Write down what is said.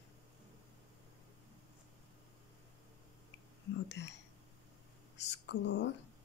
Буде скло.